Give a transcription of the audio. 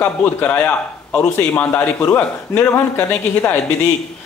का बोध कराया और उसे ईमानदारी पूर्वक निर्वहन करने की हिदायत भी दी।